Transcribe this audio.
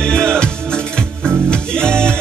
Yeah.